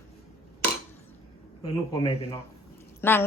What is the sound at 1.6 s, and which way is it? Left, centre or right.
A woman's voice, centre.